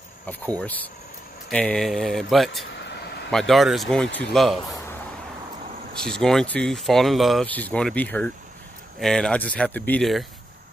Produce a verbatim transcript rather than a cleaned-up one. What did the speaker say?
Of course. And but my daughter is going to love. She's going to fall in love. She's going to be hurt. And I just have to be there.